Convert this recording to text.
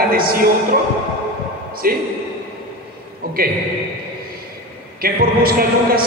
Lesi otro? Sí? Oké. Ken por buska Lucas.